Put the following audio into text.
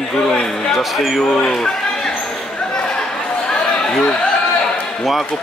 गुरुङ जसले यो उहाँको।